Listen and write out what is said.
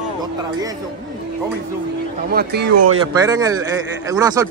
Los traviesos, coming soon. Estamos activos y esperen una sorpresa.